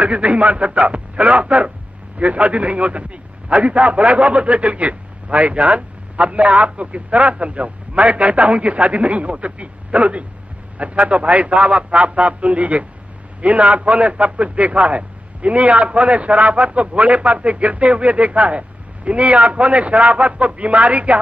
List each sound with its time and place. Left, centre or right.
0.0 s a man's voice: right